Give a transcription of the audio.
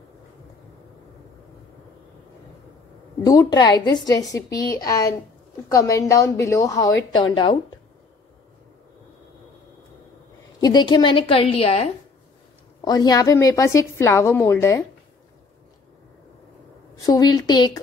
Do try this recipe and comment down below how it turned out. ये देखिए मैंने कर लिया है और यहाँ पे मेरे पास एक फ्लावर मोल्ड है। So we'll take